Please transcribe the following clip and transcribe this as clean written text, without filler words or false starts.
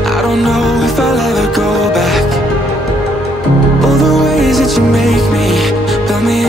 I don't know if I'll ever go back. All the ways that you make me, build me.